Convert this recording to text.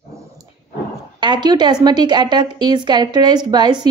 Acute asthmatic attack is characterized by